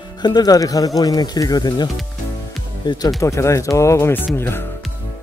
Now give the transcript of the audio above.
흔들다리 가고 있는 길이거든요. 이쪽도 계단이 조금 있습니다.